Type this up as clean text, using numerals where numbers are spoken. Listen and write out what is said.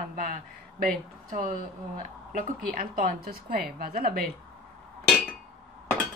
Và bền cho nó cực kỳ an toàn cho sức khỏe và rất là bền.